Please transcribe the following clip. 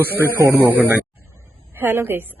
Phone നോക്കണ്ടേ? Hello guys.